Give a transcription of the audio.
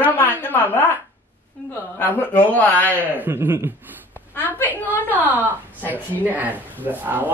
Macem, Mbak. Mbak. Rambut dawa ae. Apik ngono. Seksine an. Mbak.